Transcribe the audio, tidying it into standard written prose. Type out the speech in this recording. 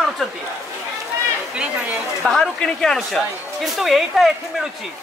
ଆଣୁଛନ୍ତି? ବାହାରୁ କିଣିକି ଆଣୁଛ, କିନ୍ତୁ ଏଇଟା ଏଠି ମିଳୁଛି।